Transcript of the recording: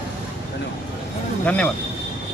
धन्यवाद.